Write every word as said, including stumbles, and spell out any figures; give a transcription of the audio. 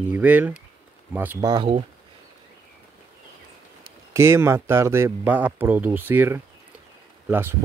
Nivel más bajo, que más tarde va a producir las.